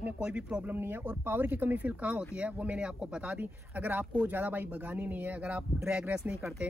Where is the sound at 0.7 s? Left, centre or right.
Right.